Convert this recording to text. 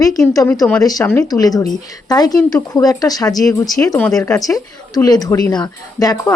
কিন্তু আমি তোমাদের সামনে তুলে ধরি, তাই কিন্তু খুব একটা সাজিয়ে গুছিয়ে তোমাদের কাছে তুলে ধরি না। দেখো।